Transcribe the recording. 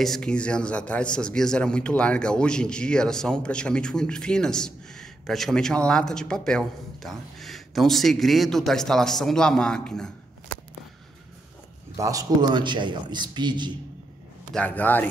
15 anos atrás, essas guias eram muito largas. Hoje em dia, elas são praticamente muito finas. Praticamente uma lata de papel, tá? Então, o segredo da instalação da máquina basculante aí, ó, Speed da Garen.